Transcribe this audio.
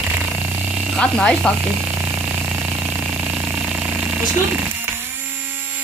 Ret nice, faktisk. Og skyd den.